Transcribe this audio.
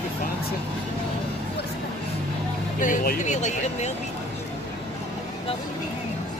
Fancy. The wee light in there. That one.